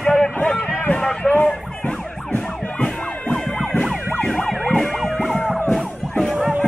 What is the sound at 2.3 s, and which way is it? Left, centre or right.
Emergency vehicle, left.